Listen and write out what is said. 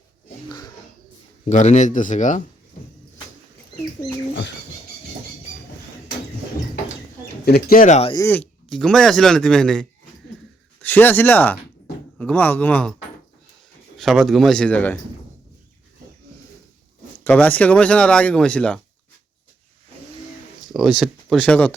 ঘরে নিয়ে যেতেছে গা। এটা কেরা? এ কি ঘুমাই আসিলা না তুমি এখানে? শুয়ে আসিলা? ঘুমাও ঘুমাও। সাবাত ঘুমাইছে এই জায়গায়। কবে আজকে ঘুমাইছো না আর আগে ঘুমাইছিলা? ওই সেট পরিষ্কার কর।